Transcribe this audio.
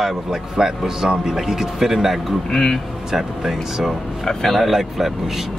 Of like Flatbush Zombie, like he could fit in that group type of thing. So, and I like Flatbush.